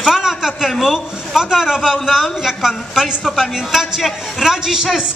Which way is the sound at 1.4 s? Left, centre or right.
Right.